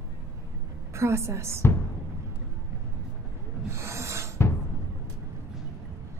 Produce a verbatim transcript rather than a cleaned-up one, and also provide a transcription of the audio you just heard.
Process.